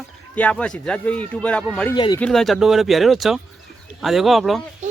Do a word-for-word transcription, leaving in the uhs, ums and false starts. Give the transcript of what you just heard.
તે આપણે સિદ્ધરાજભાઈ યુટ્યુબર આપણે મળી જાય. દેખી લો તમે, ચડ્ડો વડો પહેરેલો જ છો. આ દેખો આપણો.